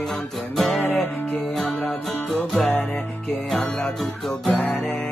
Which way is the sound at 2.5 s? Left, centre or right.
Centre.